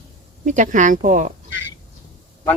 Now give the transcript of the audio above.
มีจักหางพ่อ มั